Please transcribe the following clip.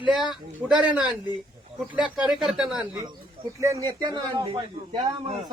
कुठल्या पुढाऱ्यांना आणली, कुठल्या कार्यकर्त्यांना आणली, कुठल्या नेत्यांना आणली, त्या माणसाला.